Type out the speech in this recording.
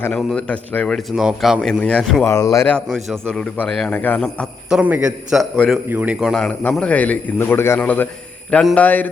വാഹനം ഒന്ന് test drive അടിച്ച് നോക്കാം എന്ന് ഞാൻ വളരെ ആത്മവിശ്വാസത്തോടുകൂടി പറയുകയാണ്. കാരണം അത്ര മികച്ച ഒരു യൂണിക്കോണാണ് നമ്മുടെ കയ്യിൽ ഇന്ന് കൊടുക്കാനുള്ളത്.